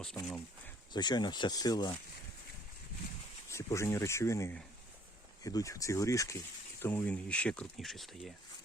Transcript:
Основному. Звичайно, вся сила, всі поживні речовини йдуть в ці горішки, і тому він іще крупніший стає.